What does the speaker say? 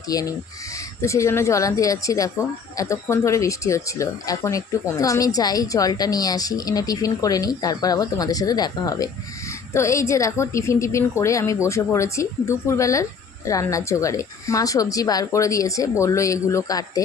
নিই। তো সেই জন্য জল আনতে যাচ্ছি। দেখো এতক্ষণ ধরে বৃষ্টি হচ্ছিল, এখন একটু কমেছে। তো আমি যাই জলটা নিয়ে আসি, এনে টিফিন করে নিই, তারপর আবার তোমাদের সাথে দেখা হবে। তো এই যে দেখো টিফিন টিফিন করে আমি বসে পড়েছি দুপুরবেলার রান্নার জোগাড়ে। মা সবজি বার করে দিয়েছে, বললো এগুলো কাটতে।